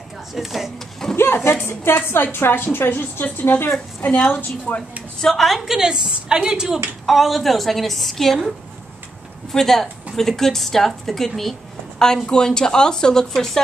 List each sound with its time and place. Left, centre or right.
0.3 s a woman's voice: centre
1.1 s a woman's voice: left
4.0 s a woman's voice: left
5.2 s a woman's voice: centre
7.1 s a woman's voice: centre
9.5 s a woman's voice: centre